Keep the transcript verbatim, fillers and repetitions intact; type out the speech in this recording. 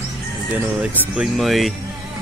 I'm gonna explain my.